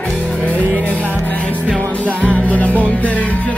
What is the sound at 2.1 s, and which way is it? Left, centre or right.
Music, left.